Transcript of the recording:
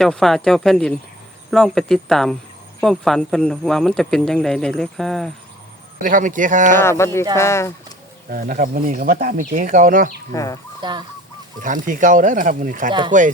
จ้าฟ้าเจ้าแผ่นดิน ลองไปติดตามความฝันเพิ่นว่ามันจะเป็นจังไดได้เลยค่ะ สวัสดีครับแม่เก๋ครับ ค่ะสวัสดีค่ะ นะครับวันนี้ก็มาตามแม่เก๋คือเก่าเนาะ ค่ะ จ้า สถานที่เก่าเด้อนะครับวันนี้ขาดตะกล้วย